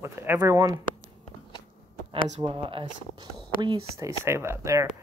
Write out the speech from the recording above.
with everyone, as well as please stay safe out there.